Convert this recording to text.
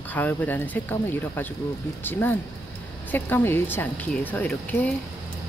가을보다는 색감을 잃어가지고 밉지만 색감을 잃지 않기 위해서 이렇게.